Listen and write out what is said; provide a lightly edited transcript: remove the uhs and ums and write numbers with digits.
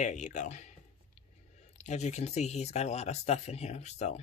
There you go. As you can see, he's got a lot of stuff in here. So.